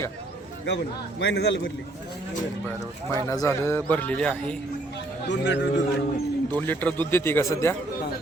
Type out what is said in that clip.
गाभण, महिना झालं भरली. बरं, महिना झालं भरलेली आहे. 2 लिटर दूध आहे. 2 लिटर दूध देते का सध्या?